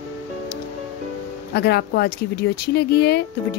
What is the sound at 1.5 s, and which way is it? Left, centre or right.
Speech, left.